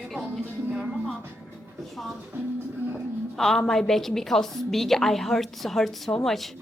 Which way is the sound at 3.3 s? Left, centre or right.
Centre.